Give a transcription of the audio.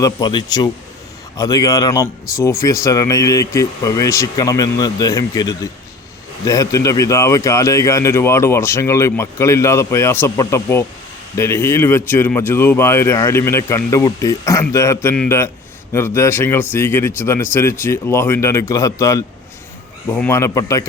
പതിച്ചു. അത് കാരണം സൂഫി സരണിയിലേക്ക് പ്രവേശിക്കണമെന്ന് അദ്ദേഹം കരുതി. അദ്ദേഹത്തിന്റെ പിതാവ് കാലേഖാൻ ഒരുപാട് വർഷങ്ങൾ മക്കളില്ലാതെ പ്രയാസപ്പെട്ടപ്പോൾ ഡൽഹിയിൽ വെച്ച് ഒരു മജ്ദൂബായ ഒരു ആലിമിനെ കണ്ടുമുട്ടി. അദ്ദേഹത്തിന്റെ നിർദ്ദേശങ്ങൾ സ്വീകരിച്ചതനുസരിച്ച് അള്ളാഹുവിന്റെ അനുഗ്രഹത്താൽ ബഹുമാനപ്പെട്ട.